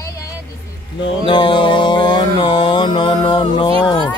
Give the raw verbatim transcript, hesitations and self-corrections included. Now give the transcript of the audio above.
No, no, no, no, no.